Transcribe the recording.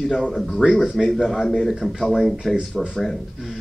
You don't agree with me, that I made a compelling case for a friend.